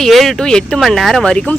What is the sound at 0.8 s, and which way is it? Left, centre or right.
Speech, centre.